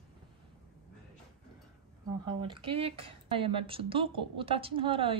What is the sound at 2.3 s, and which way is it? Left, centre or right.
Speech, centre.